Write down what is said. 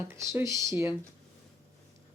Що ще?